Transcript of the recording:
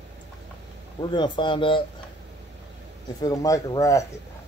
We're going to find out if it'll make a racket.